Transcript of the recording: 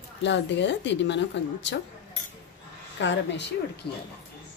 ఇలా ఉంది కదా, దీన్ని మనం కొంచెం కారం వేసి ఉడికియాలి.